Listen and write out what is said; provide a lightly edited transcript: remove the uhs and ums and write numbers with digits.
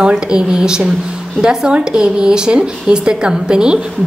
Aviation. Dassault Aviation is the company.